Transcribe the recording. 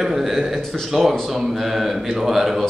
Ett förslag som vi la här i höst.